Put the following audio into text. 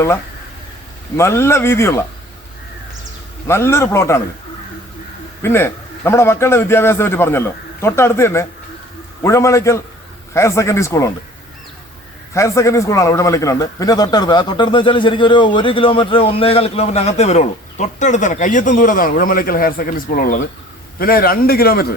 നല്ല വീതിയുള്ള നല്ലൊരു പ്ലോട്ടാണിത്. പിന്നെ നമ്മുടെ മക്കളുടെ വിദ്യാഭ്യാസത്തെ പറ്റി പറഞ്ഞല്ലോ. തൊട്ടടുത്ത് തന്നെ ഉഴമലയ്ക്കൽ ഹയർ സെക്കൻഡറി സ്കൂളുണ്ട്. ഹയർ സെക്കൻഡറി സ്കൂളാണ് ഉഴമലയ്ക്കലുണ്ട്. പിന്നെ തൊട്ടടുത്ത്, ആ തൊട്ടടുത്ത് വെച്ചാൽ ശരിക്കും ഒരു 1 കിലോമീറ്റർ 1.25 കിലോമീറ്റർ അകത്തേ വരുള്ളൂ. തൊട്ടടുത്താണ്, കയ്യെത്തും ദൂരത്താണ് ഉഴമലയ്ക്കൽ ഹയർ സെക്കൻഡറി സ്കൂളുള്ളത്. പിന്നെ 2 കിലോമീറ്റർ.